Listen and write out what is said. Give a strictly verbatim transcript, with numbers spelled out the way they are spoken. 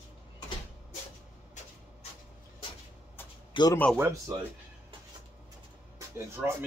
Go to my website and drop me.